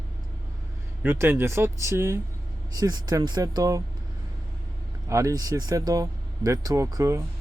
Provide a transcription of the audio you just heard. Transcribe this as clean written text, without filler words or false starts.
요때 이제 search, system setup, REC setup, network.